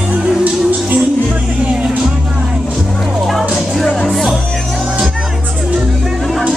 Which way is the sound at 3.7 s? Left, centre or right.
Centre.